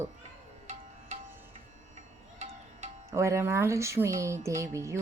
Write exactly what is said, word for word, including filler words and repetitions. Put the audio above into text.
ವರಮಹಾಲಕ್ಷ್ಮೀ ದೇವಿಯು.